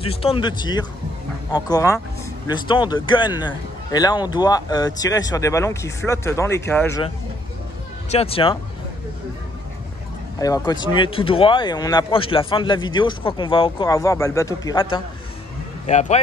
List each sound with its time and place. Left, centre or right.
0.0 s speech: centre
8.1 s speech: centre
10.4 s speech: centre